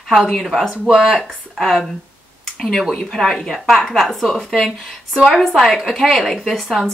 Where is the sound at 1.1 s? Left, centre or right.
Centre.